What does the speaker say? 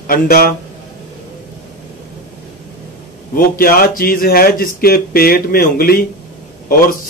अंडा। वो क्या चीज है जिसके पेट में उंगली और?